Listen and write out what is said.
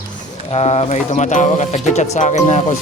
May tumatawag at nagchat-chat sa akin na.